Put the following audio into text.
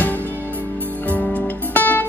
(no speech)